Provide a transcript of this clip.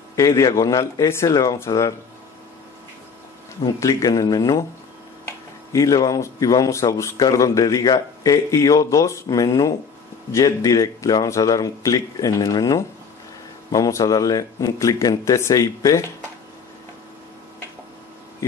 E diagonal S, le vamos a dar un clic en el menú y vamos a buscar donde diga EIO2 menú Jet Direct. Le vamos a dar un clic en el menú, vamos a darle un clic en TCIP. Y